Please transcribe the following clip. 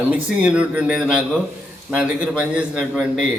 Mixing unit ఉండేది నాకు. నా దగ్గర పనిచేసినటువంటి.